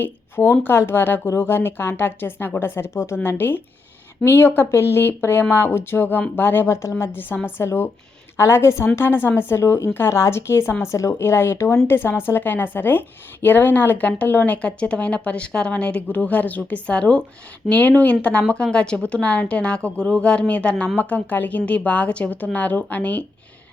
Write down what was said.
Phone call ద్వారా గురువుగారిని contact చేసినా కూడా సరిపోతుందండి. మీ యొక్క పెళ్ళి, ప్రేమ, ఉద్యోగం, భార్యాభర్తల మధ్య సమస్యలు, అలాగే సంతాన సమస్యలు, ఇంకా రాజకీయ సమస్యలు, ఇలా ఎటువంటి సమస్యలకైనా సరే 24 గంటల్లోనే ఖచ్చితమైన పరిష్కారం అనేది గురువుగారు చూపిస్తారు. నేను ఇంత నమ్మకంగా చెబుతున్నానంటే నాకు గురువుగారి మీద నమ్మకం కలిగింది, బాగా చెబుతున్నారు అని.